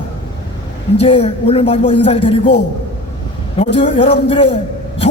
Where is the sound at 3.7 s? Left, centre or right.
Left.